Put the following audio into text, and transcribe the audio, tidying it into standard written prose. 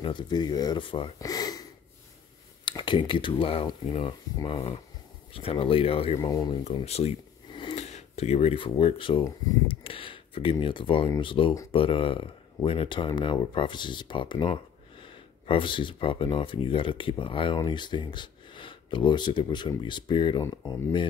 Another video, Edify. I can't get too loud, you know. It's kind of late out here. My woman going to sleep to get ready for work, so forgive me if the volume is low. But we're in a time now where prophecies are popping off. Prophecies are popping off, and you got to keep an eye on these things. The Lord said there was going to be a spirit on men.